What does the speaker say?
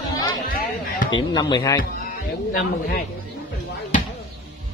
Điểm 5-12. Điểm 5-12.